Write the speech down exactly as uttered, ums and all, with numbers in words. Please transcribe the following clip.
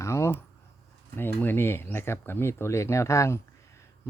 เอา ในมือนี้นะครับก็มีตัวเลขแนวทาง